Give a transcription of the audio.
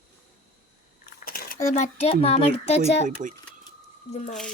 അത് മറ്റേ മാമ എടുത്ത പോയി പോയി പോയി. ഇത്.